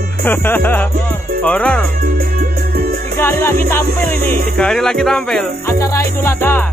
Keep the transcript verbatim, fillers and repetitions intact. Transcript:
Horor. Tiga hari lagi tampil ini. Tiga hari lagi tampil. Acara Idul Adha.